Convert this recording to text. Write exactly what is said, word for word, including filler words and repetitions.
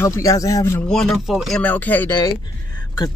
Hope you guys are having a wonderful M L K day, because